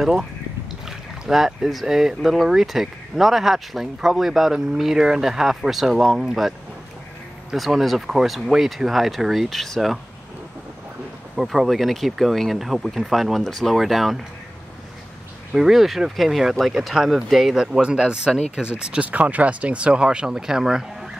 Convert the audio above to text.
That is a little retic. Not a hatchling, probably about 1.5 meters or so long, but this one is of course way too high to reach, so we're probably going to keep going and hope we can find one that's lower down. We really should have came here at like a time of day that wasn't as sunny, because it's just contrasting so harsh on the camera.